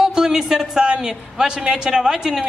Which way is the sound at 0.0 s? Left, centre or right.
Centre.